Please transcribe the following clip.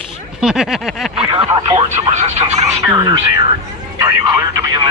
We have reports of resistance conspirators here. Are you cleared to be in